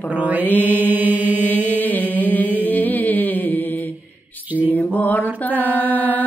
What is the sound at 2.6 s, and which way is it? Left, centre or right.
Mantra, left.